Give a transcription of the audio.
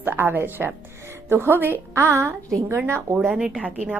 આવે છે. તો હવે આ રીંગણના ઓળાને ઢાંકીને.